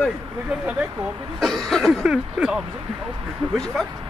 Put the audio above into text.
We gaan naar weg, hoor. Weet je fuck?